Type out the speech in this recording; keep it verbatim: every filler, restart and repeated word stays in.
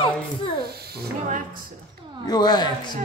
Ex. Mio ex. Mio ex.